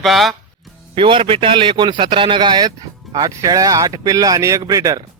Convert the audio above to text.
पहा, pure beetle एकूण 17 नग आहेत, 8 शेळ्या, 8 पिल्ल आणि एक ब्रीडर.